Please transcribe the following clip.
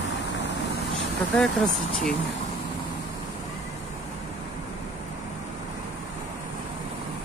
Какая красотень.